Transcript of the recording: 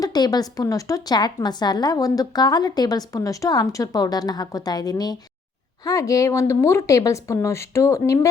1 table ಸ್ಪೂನಷ್ಟು chat masala, ಒಂದು 1/4 table ಸ್ಪೂನಷ್ಟು ಆಮ್ಚೂರ್ ಪೌಡರ್ನ ಹಾಕೋತಾ ಇದ್ದೀನಿ. ಹಾಗೆ ಒಂದು 3 ಟೇಬಲ್ ಸ್ಪೂನಷ್ಟು ನಿಂಬೆ.